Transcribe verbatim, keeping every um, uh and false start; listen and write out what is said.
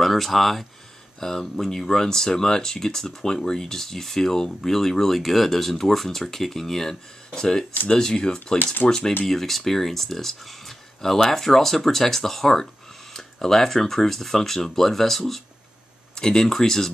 Runner's high. Um, when you run so much, you get to the point where you just you feel really, really good. Those endorphins are kicking in. So, so those of you who have played sports, maybe you've experienced this. Uh, laughter also protects the heart. Uh, laughter improves the function of blood vessels. It increases